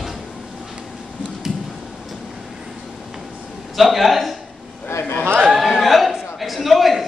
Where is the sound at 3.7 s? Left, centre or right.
Centre.